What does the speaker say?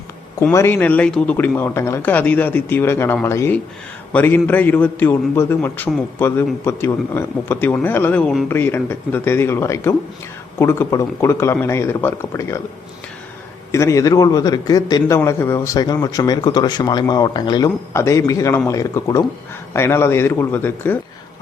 குமரி, நெல்லை, தூத்துக்குடி மாவட்டங்களுக்கு அதீத அதி தீவிர கனமழையை வருகின்ற 29 மற்றும் 30, 31 அல்லது 1, 2 இந்த தேதிகள் வரைக்கும் கொடுக்கலாம் என எதிர்பார்க்கப்படுகிறது. இதனை எதிர்கொள்வதற்கு தென் தமிழக விவசாயிகள் மற்றும் மேற்கு தொடர்ச்சி மலை மாவட்டங்களிலும் அதே மிக கனமழை இருக்கக்கூடும். அதனால் அதை எதிர்கொள்வதற்கு.